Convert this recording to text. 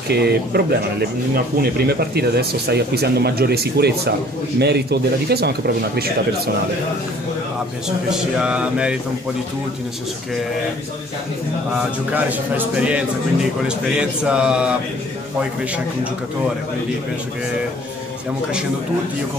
Qualche problema in alcune prime partite, adesso stai acquisendo maggiore sicurezza, merito della difesa o anche proprio una crescita personale? Ah, penso che sia merito un po' di tutti, nel senso che a giocare si fa esperienza, quindi con l'esperienza poi cresce anche un giocatore, quindi penso che stiamo crescendo tutti. Io.